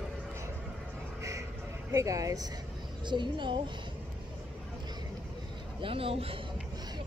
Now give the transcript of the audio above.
Hey guys, so you know, y'all know.